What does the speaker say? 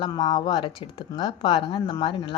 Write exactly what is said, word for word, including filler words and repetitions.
மாவாக அரைச்சி எடுத்துக்கோங்க. பாருங்கள், இந்த மாதிரி நல்லா.